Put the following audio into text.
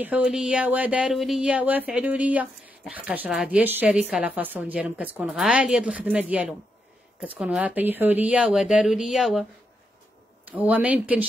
ليا وداروا ليا وفعلوا ليا، لحقاش راه ديال الشركة la façon ديالهم كتكون غالية، الخدمة ديالهم كتكون طيحوا ليا وداروا ليا. هو ما يمكنش.